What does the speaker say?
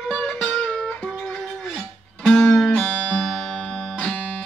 (no speech)